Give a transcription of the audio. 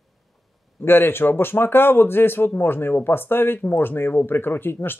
горячего башмака. Вот здесь вот можно его поставить, можно его прикрутить на